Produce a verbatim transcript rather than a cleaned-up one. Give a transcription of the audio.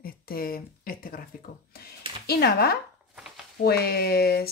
Este, este gráfico. Y nada, pues...